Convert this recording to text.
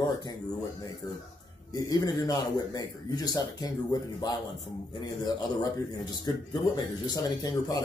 Are a kangaroo whip maker, even if you're not a whip maker, you just have a kangaroo whip and you buy one from any of the other just good whip makers. You just have any kangaroo product.